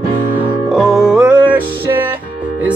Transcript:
Oh, worship is